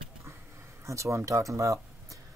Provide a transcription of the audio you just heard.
That's what I'm talking about.